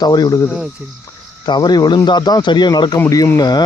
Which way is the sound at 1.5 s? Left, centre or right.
Left.